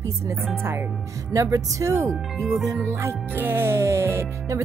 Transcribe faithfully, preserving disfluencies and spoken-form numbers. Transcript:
Piece in its entirety. Number two, you will then like it. Number